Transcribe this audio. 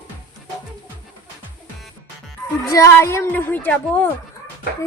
যা এমনি হয়ে যাব।